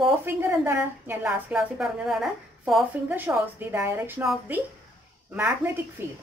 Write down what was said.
Four finger എന്താണ്? ഞാൻ last ക്ലാസ്സിൽ പറഞ്ഞതാണ്. Forefinger shows the direction of the magnetic field.